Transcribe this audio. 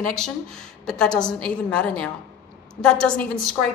Connection, but that doesn't even matter now. That doesn't even scrape.